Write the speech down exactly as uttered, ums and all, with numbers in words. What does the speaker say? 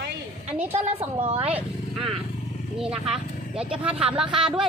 อันนี้ต้นละสองร้อยอ่า นี่นะคะ เดี๋ยวจะพาถามราคาด้วย